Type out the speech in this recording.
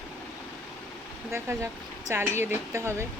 দেখা যাক, চালিয়ে দেখতে হবে।